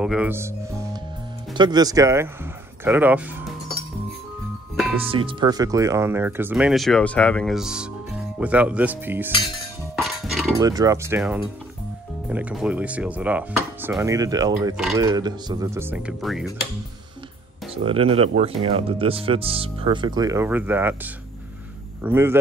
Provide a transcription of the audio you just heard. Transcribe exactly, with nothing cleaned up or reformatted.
Goes. Took this guy, cut it off. This seats perfectly on there because the main issue I was having is without this piece, the lid drops down and it completely seals it off. So I needed to elevate the lid so that this thing could breathe. So that ended up working out that this fits perfectly over that. Remove that.